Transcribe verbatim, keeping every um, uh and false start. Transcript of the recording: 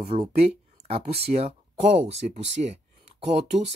Anvlope a pousyè, kò w se pousyè. Kò w tou.